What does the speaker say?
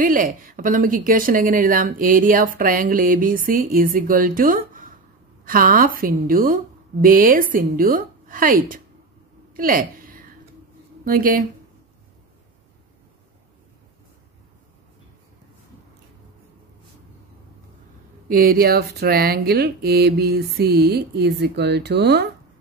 ഇല്ലേ? അപ്പൊ നമുക്ക് ഇക്വേഷൻ എങ്ങനെ എഴുതാം? Area of triangle ABC is equal to half into base into height, അല്ലേ? നോക്കിയേ, area of triangle ABC is equal to